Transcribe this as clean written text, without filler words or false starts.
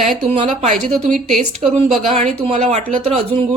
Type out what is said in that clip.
तुम्हाला पाहिजे तर तुम्ही टेस्ट करून बघा आणि तुम्हाला वाटलं तर अजून गूळ.